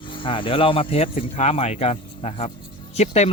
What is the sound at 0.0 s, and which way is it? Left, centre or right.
Speech, centre.